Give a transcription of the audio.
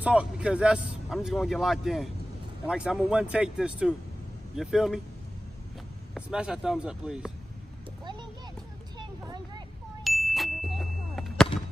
Talk because I'm just gonna get locked in. And like I said, I'm gonna one take this too. You feel me? Smash that thumbs up, please. When you get to 1000 points,